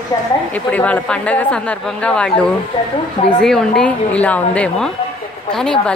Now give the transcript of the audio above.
ఇప్పుడు ఇవాళ పండగ సందర్భంగా వాళ్ళు బిజీ ఉండి ఇలా ఉందేమో, కానీ.